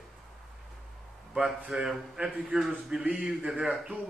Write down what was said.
But Epicurus believed that there are two